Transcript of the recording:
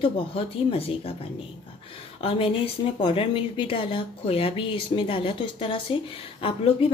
तो बहुत ही मज़े का बनेगा। और मैंने इसमें पाउडर मिल्क भी डाला, खोया भी इसमें डाला। तो इस तरह से आप लोग भी।